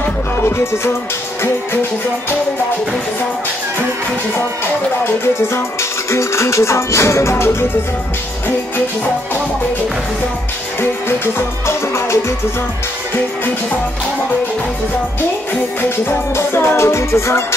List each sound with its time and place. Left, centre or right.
0.4 s music: left
5.0 s music: left
10.8 s music: left
16.1 s music: left